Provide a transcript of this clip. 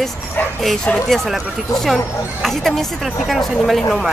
Sometidas a la prostitución, así también se trafican los animales no humanos.